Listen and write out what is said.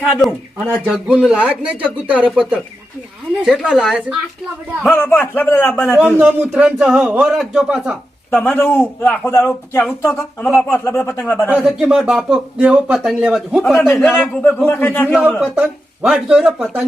ખાધું. અને આ જગ્ગુ ને લાયક નહીં જગ્ગુ તારે પતંગ કેટલા લાયા છે? આટલા બધા. મારા બાપા આટલા બધા લાવવાના છે. ઓમ નામ ઉતરણ છે, હો રાખજો પાછા. તમારે તો હું આખો દાડો કેવું જ તો કે અમારા બાપા આટલા બધા પતંગ લાવવાના પાછા કે મારા બાપો દેવો પતંગ લેવા છે. હું પતંગ અમે મેલે લાવું? ગોબે ગોબા કરી નાખ્યો હું લાવું હમણાં. પતંગ વાટ જોઈ રહ્યો પતંગ.